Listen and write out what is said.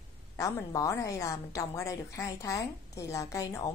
Đó, mình bỏ đây là mình trồng ở đây được 2 tháng thì là cây nó ổn.